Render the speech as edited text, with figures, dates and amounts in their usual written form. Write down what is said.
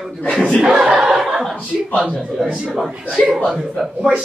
審判じゃん。審判。審判でさ、お前。